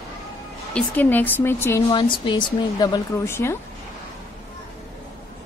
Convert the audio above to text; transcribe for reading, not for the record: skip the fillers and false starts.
इसके नेक्स्ट में chain 1 space में एक डबल क्रोशिया।